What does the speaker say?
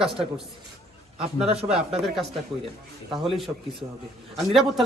কাজটা করছি, আপনারা সবাই আপনাদের কাজটা কইরেন, তাহলেই সবকিছু হবে। আর নিরাপত্তা।